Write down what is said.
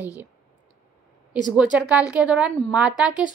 इस गोचर काल के दौरान माता के